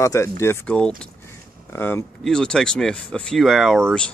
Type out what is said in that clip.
Not that difficult. Usually takes me a few hours.